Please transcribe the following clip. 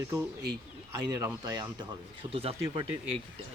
এই আইনের আওতায় আনতে হবে। শুধু জাতীয় পার্টির এই।